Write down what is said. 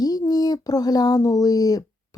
Проглянули.